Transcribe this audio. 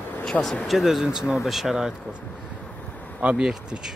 Kasıb, get özün üçün orada şərait qur. Obyekt tik.